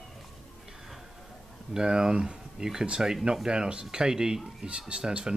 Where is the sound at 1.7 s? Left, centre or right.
Centre.